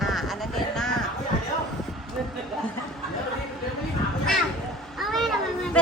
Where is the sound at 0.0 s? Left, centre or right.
Centre.